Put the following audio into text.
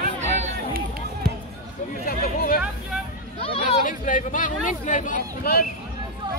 Kom hier naar voren. Links blijven, maar links blijven. Achteruit.